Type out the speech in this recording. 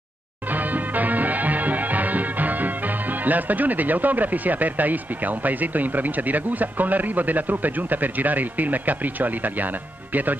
La stagione degli autografi si è aperta a Ispica, un paesetto in provincia di Ragusa, con l'arrivo della troupe giunta per girare il film Capriccio all'italiana. Pietro